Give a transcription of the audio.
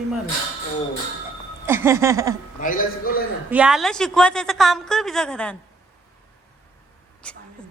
हो, भाईला शिकवलंय ना. याला शिकवायचं काम कर तुझ्या घरात.